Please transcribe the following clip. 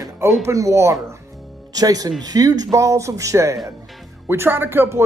In open water, chasing huge balls of shad. We tried a couple